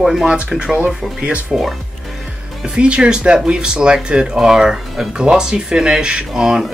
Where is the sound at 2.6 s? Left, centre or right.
Right.